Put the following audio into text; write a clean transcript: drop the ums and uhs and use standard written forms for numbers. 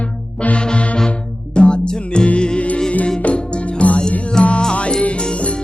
ดัชนี ไฉไล